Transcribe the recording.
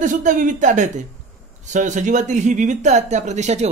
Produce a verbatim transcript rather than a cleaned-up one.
सुद्धा विविधता आढळते. स सजीवातील ही विविधता त्या प्रदेशाचे.